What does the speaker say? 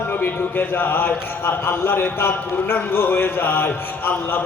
নবী ঢুকে যায় আর আল্লাহর এতাআত পূর্ণাঙ্গ হয়ে যায়। আল্লাহ।